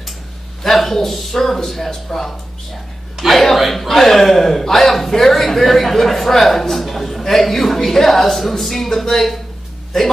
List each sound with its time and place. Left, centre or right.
0.7 s speech: centre